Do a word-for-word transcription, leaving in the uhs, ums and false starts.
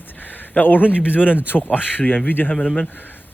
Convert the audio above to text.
Ya Orhun ki biz verəndə çox aşırı, yəni video hemen hemen.